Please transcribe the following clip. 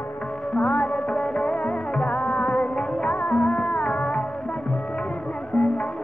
पार करेगा नैया, भज कृष्ण।